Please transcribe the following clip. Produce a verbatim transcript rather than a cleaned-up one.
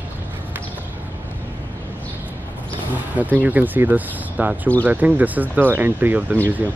I think you can see the statues. I think this is the entry of the museum.